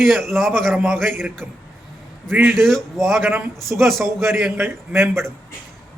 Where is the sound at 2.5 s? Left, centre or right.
Centre.